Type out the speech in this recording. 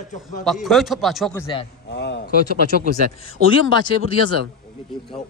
Bak köy toprağı çok güzel. Ha. Köy toprağı çok güzel. Oluyor mu bahçeye burada yazın? Benim ta.